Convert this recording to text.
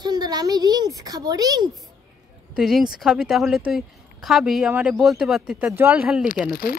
সুন্দর, আমি রিংস খাবো, রিংস। তুই রিংস খাবি? তাহলে তুই খাবি, আমারে বলতে পারতিস। তা জল ঢাললি কেন তুই?